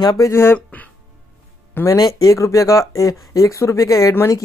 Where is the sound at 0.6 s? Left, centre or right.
Left.